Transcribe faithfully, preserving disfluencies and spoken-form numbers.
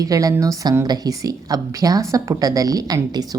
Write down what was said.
ಗಳನ್ನು ಸಂಗ್ರಹಿಸಿ ಅಭ್ಯಾಸ ಪುಟದಲ್ಲಿ ಅಂಟಿಸುವುದು.